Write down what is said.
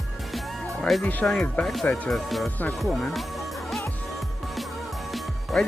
Why is he showing his backside to us though? It's not cool, man. Why is